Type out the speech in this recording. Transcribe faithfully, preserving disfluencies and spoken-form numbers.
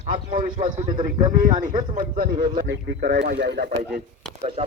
आत्मविश्वास कुठेतरी कमी आणि हेच मंचाने हेरलं. क्लिक करायला यायला पाहिजे. कशा.